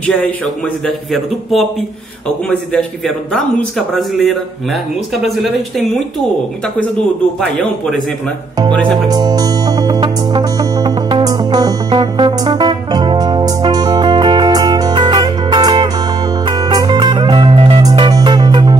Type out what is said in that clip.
Jazz, algumas ideias que vieram do pop, algumas ideias que vieram da música brasileira, né? Música brasileira a gente tem muita coisa do baião, por exemplo, né? Por exemplo,